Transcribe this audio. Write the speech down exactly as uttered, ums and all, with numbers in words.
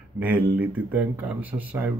Nelli-tytön kanssa sain.